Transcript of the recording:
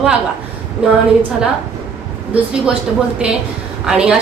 वागा. आणि चला, दुसरी गोष्ट बोलते आणि.